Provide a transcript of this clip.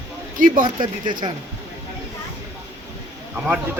কি বার্তা দিতে চান? আমার যেটা।